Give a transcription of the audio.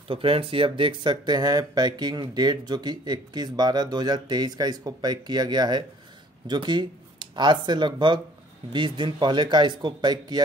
तो फ्रेंड्स ये आप देख सकते हैं पैकिंग डेट जो कि 21/12/2023 का इसको पैक किया गया है, जो कि आज से लगभग 20 दिन पहले का इसको पैक किया।